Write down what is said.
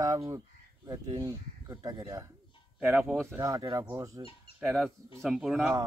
अब 3 कट्टा गिरा। टेराफोस। हाँ, टेराफोस। टेरा संपूर्ण। हाँ।